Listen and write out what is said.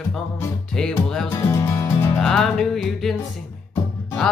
Up on the table that was done. I knew you didn't see me.